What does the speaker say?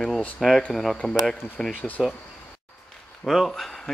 A little snack and then I'll come back and finish this up. Well, I